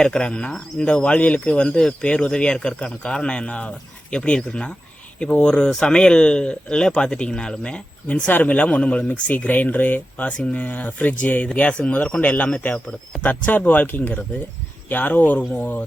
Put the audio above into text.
இருக்கிறாங்கன்னா இந்த வாழ்வியலுக்கு வந்து பேருதவியாக இருக்கிறதுக்கான காரணம் என்ன எப்படி இருக்குன்னா, இப்போ ஒரு சமையலில் பார்த்துட்டிங்கனாலுமே மின்சாரம் இல்லாமல் ஒன்றும் இல்லை. Mixie, grinder, washing, fridge, இது கேஸு முதற்கொண்டு எல்லாமே தேவைப்படுது. தற்சார்பு வாழ்க்கைங்கிறது யாரோ ஒரு